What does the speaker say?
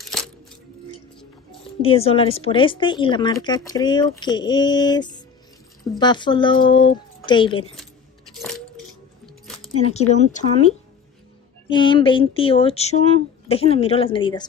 10 dólares por este. Y la marca creo que es Buffalo David. Ven, aquí veo un Tommy en 28. Déjenme miro las medidas.